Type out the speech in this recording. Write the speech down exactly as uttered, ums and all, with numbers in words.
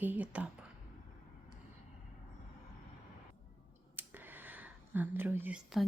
Етап. Друзі, сто.